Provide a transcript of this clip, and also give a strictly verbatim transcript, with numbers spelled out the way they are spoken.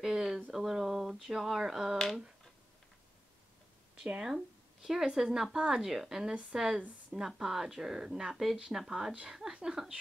Is a little jar of jam. Here it says napage, and this says napage or napage, napage. I'm not